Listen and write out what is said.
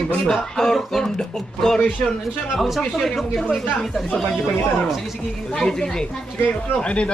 Konduktor, konduktor. Profession. Unsa nga profession imong gipangita? Isa bang gipangita nimo? Sige, sige. Sige, sige. Sige, otro. I need.